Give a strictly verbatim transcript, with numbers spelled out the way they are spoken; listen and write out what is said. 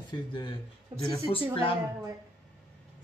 Fait de, de Comme si la fausse c'était vrai, flamme. Ouais.